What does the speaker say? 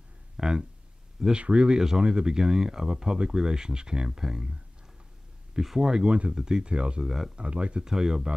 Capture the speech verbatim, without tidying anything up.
And this really is only the beginning of a public relations campaign. Before I go into the details of that, I'd like to tell you about